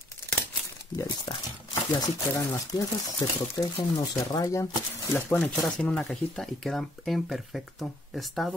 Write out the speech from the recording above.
Y ahí está. Y así quedan las piezas, se protegen, no se rayan y las pueden echar así en una cajita y quedan en perfecto estado.